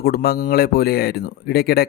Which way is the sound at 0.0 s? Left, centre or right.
Left.